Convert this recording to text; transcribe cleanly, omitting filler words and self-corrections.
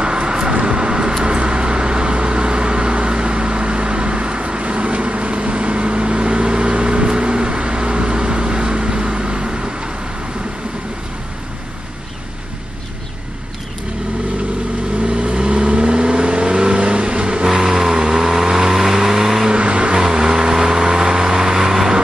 (no speech)